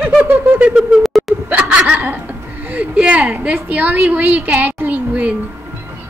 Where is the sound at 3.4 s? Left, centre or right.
Right.